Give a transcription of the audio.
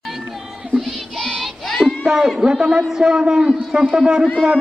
1回若松少年ソフトボールクラブ。